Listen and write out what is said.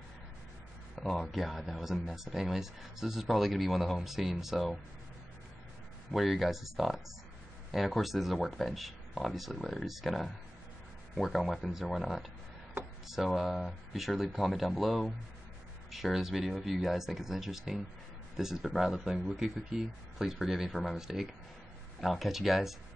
Oh god, that was a mess up. Anyways, so this is probably going to be one of the home scenes, so what are your guys' thoughts? And of course, this is a workbench, obviously, whether he's going to work on weapons or whatnot. So be sure to leave a comment down below. Share this video if you guys think it's interesting. This has been Riley playing Wookie Cookie. Please forgive me for my mistake. I'll catch you guys.